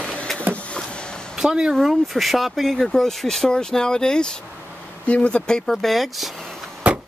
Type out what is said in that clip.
Plenty of room for shopping at your grocery stores nowadays, even with the paper bags.